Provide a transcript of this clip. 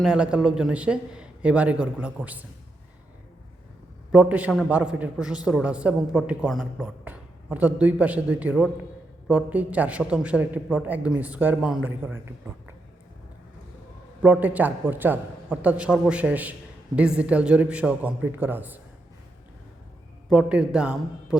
এলাকার লোকজন এসে এই বাড়িঘরগুলো করছেন। প্লটটির সামনে 12 ফিটের প্রশস্ত রোড আছে এবং প্লটটি কর্নার প্লট, অর্থাৎ দুই পাশে দুইটি রোড। প্লটটি 4 শতাংশের একটি প্লট, একদম স্কোয়ার বাউন্ডারি করা একটি প্লট। প্লটে 4 পর 4, অর্থাৎ সর্বশেষ ডিজিটাল জরিপ সহ কমপ্লিট করা আছে। প্লটের দাম।